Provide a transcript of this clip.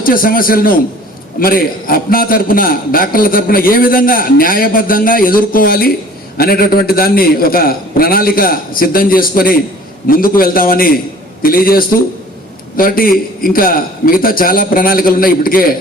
వచ్చే సమస్యలను మరి అప్నా తరపున, డాక్టర్ల తరపున ఏ విధంగా న్యాయబద్ధంగా ఎదుర్కోవాలి అనేటటువంటి దాన్ని ఒక ప్రణాళిక సిద్ధం చేసుకొని ముందుకు వెళ్తామని తెలియజేస్తూ, కాబట్టి ఇంకా మిగతా చాలా ప్రణాళికలు ఉన్నాయి. ఇప్పటికే.